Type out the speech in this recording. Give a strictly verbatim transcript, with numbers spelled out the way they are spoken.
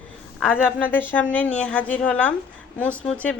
আজ আপনাদের সামনে নিয়ে হাজির হলাম মুচমুচে।